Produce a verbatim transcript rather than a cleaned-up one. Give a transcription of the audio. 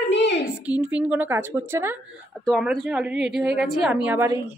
Skin ফিন কোনো কাজ করছে না। তো আমরা দুজন অলরেডি রেডি হয়ে গেছি। আমি আবার এই।